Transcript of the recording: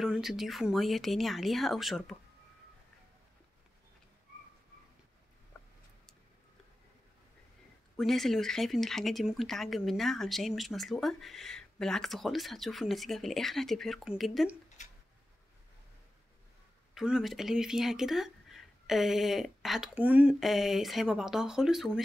ان انتوا تضيفوا مية تاني عليها أو شوربة. والناس اللي بتخاف ان الحاجات دي ممكن تعجب منها علشان مش مسلوقة، بالعكس خالص، هتشوفوا النتيجة في الآخر هتبهركم جدا. طول ما بتقلبي فيها كده هتكون سايبه بعضها خالص ومش.